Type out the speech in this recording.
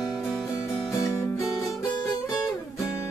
(no speech)